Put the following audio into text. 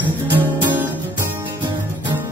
(no speech)